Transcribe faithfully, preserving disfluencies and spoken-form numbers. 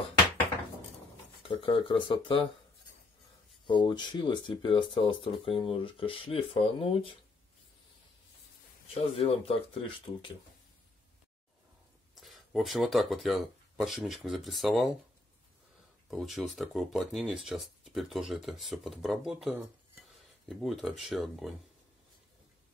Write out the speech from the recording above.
Какая красота получилась. Теперь осталось только немножечко шлифануть. Сейчас сделаем так три штуки. В общем, вот так вот я подшипничком запрессовал. Получилось такое уплотнение. Сейчас теперь тоже это все подобработаю. И будет вообще огонь.